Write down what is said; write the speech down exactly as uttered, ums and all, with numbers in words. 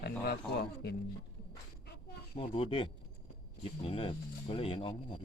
อันว่าพวกเป็น บ่รู้เด้ จิตนี่เลยก็เลยเห็นอ๋อ